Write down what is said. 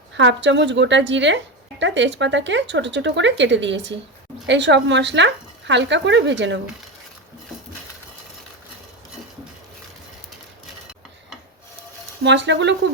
Half চামচ গোটা জিরে, একটা তেজপাতাকে ছোট ছোট করে কেটে দিয়েছি। এই সব মশলা হালকা করে ভেজে নেব। মশলাগুলো খুব